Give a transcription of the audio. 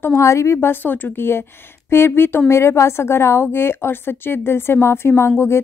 तुम्हारी भी बस हो चुकी है, फिर भी तुम मेरे पास अगर आओगे और सच्चे दिल से माफ़ी मांगोगे।